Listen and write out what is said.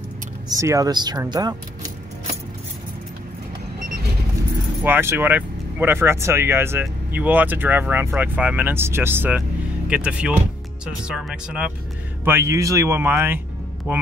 See how this turns out. Well, actually, what I forgot to tell you guys that you will have to drive around for like 5 minutes just to get the fuel to start mixing up. But usually what my